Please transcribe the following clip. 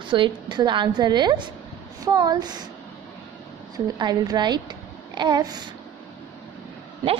So the answer is false. So I will write F. Next.